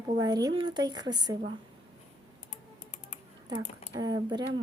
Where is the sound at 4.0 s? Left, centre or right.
Centre.